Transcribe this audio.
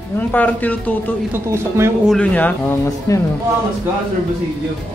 Yung parang itutusok mo yung ulo niya. Angas niya, no? Angas ka, Sir Basilio.